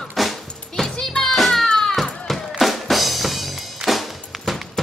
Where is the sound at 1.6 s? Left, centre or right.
Left.